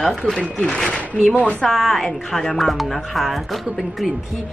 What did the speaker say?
ก็คือเป็นกลิ่น Mimosa and Cardamom นะคะ ก็คือเป็นกลิ่นที่